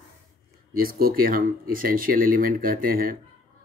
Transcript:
जिसको कि हम इसेंशियल एलिमेंट कहते हैं।